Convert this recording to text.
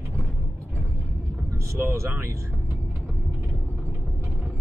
And Slow's eyes.